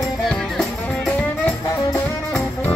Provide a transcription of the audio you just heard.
(no speech)